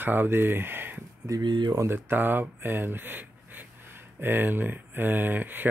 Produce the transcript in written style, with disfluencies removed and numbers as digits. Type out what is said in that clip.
Have the video on the top and.